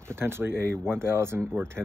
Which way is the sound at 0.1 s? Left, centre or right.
Right.